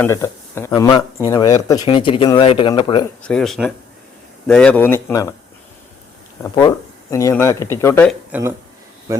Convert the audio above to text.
കണ്ടിട്ട് അമ്മ ഇങ്ങനെ വേർത്ത് ക്ഷീണിച്ചിരിക്കുന്നതായിട്ട് കണ്ടപ്പോൾ ശ്രീകൃഷ്ണന് ദയ തോന്നി എന്നാണ്. അപ്പോൾ ഇനി എന്നാൽ കെട്ടിക്കോട്ടെ എന്ന്.